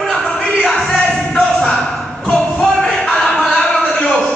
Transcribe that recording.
Una familia sea exitosa conforme a la palabra de Dios.